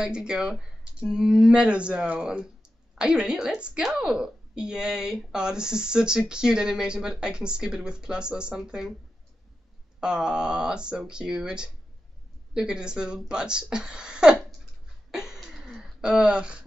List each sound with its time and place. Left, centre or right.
0.0 s a woman's voice: centre
9.9 s a woman's voice: centre
15.0 s a sound: centre